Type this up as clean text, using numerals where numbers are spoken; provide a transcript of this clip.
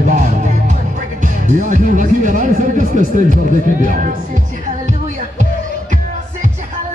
बाद ये item lucky राय circus के स्टेज पर देखेंगे आप।